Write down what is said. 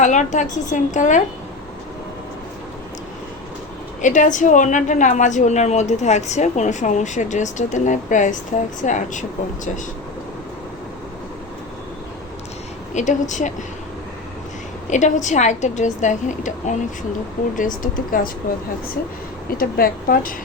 সালোয়ার থাকছে same colour. এটা আছে ওড়নাটা নামাজি ওড়নার মধ্যে থাকছে, কোনো সমস্যা ড্রেসটাতে নাই। প্রাইস থাকছে 850। এটা হচ্ছে আরেকটা ড্রেস দেখেন, এটা অনেক সুন্দর, পুরো ড্রেসটাতে কাজ করা থাকছে। এটা ব্যাক পার্ট।